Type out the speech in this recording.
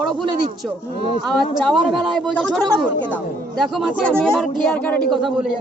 বড় ফুলে দিচ্ছ, আর চাওয়ার বেলায় বলছো ছোট ফুল। দেখো মাসি, আমি এবার ক্লিয়ার কাট কথা বলে।